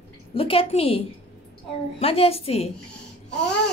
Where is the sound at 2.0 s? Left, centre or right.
Left.